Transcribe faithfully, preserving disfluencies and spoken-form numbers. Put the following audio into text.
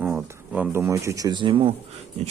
От, вам, думаю, чуть-чуть зніму.